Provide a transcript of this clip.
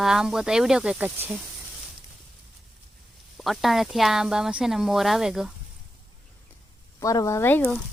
આ આંબો તો એવડ્યો કંઈક જ છે. અટાણેથી આ આંબામાં છે ને મોર આવે ગયો, પરવા વાવ્યો.